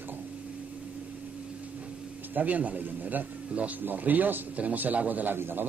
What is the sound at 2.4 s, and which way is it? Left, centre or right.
A man's voice, right.